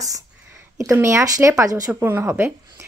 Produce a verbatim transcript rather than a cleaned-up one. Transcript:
এই তো মে আসলে পাঁচ বছর পূর্ণ হবে।